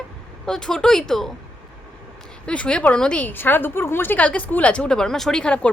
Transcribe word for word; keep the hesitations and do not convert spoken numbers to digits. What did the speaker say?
তো ছোটই তো। তুমি শুয়ে পড়ো নদী, সারা দুপুর ঘুমোসনি, কালকে স্কুল আছে, উঠে পড়ো। মা শরীর খারাপ করবে।